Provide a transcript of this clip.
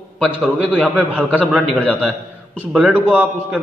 पंच करोगे तो यहाँ पे हल्का सा ब्लड निकल जाता है। उस ब्लड को आप उसके